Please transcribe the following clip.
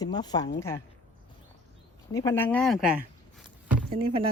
สิมาฝังค่ะ นี่พนักงานค่ะ อันนี้พนัก